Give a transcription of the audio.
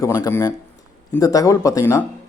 வணக்கம்ங்க. இந்த தகவல் பார்த்தீங்கன்னா